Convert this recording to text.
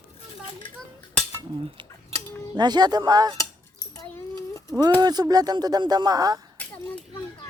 Nasya tama. Wo, sublatam to damdama ah.